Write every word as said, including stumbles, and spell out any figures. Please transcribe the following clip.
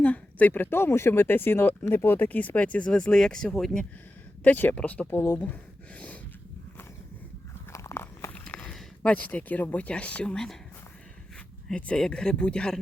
Це й при тому, що ми те сіно не по такій спеці звезли, як сьогодні. Тече просто по лобу. Бачите, які роботящі у мене. І це як гребуть гарно.